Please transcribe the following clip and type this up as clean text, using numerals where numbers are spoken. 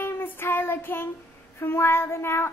My name is Tyler King from Wild 'N Out.